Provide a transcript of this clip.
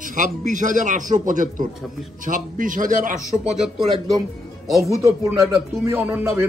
26,875, 26,875, একদম অভূতপূর্ণ একটা। তুমি অনন্যা।